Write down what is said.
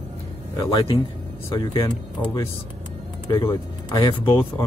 Lighting, so you can always regulate. I have both on.